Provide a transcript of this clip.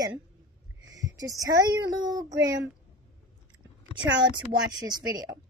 Just tell your little grandchild to watch this video.